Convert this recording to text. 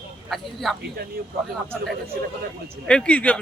আজকে যদি আপনি এটা নিয়ে প্রবলেম হচ্ছিল, সেটা কোথায় করেছিলেন? এর কি?